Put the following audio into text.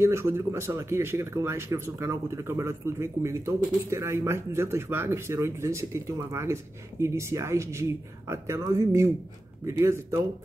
Meninas, Rodrigo Marcelo aqui, já chega naquele like, inscreva-se no canal, curtir que é o melhor de tudo, vem comigo. Então o concurso terá aí mais de 200 vagas, serão aí 271 vagas iniciais de até 9 mil, beleza? Então,